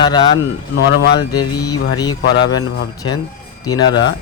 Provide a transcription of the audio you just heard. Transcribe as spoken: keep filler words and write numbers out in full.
যারা normal delivery করাবেন ভাবছেন, তিনারা।